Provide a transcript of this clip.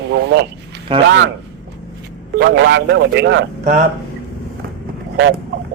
งงเนาะ ครับ ล่าง ล่างล่างเด้อวันนี้นะ ครับ 6